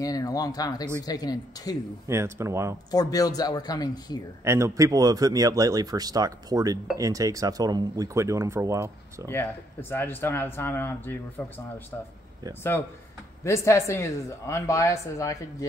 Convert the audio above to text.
In a long time. I think we've taken in 2. Yeah, it's been a while. For builds that were coming here. And the people have hit me up lately for stock ported intakes. I've told them we quit doing them for a while. So yeah, I just don't have the time. I don't have to do. We're focused on other stuff. Yeah. So this testing is as unbiased as I could get.